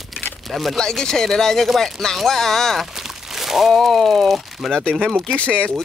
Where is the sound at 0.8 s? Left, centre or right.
Centre.